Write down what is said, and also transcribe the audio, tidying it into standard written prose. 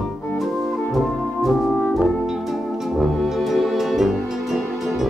(no speech)